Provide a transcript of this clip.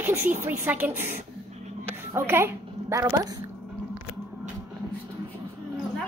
I can see 3 seconds. Okay, Battle Bus.